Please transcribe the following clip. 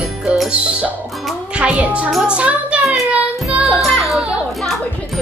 歌手开演唱会，超感人的。怎么办？我觉得我现在回去。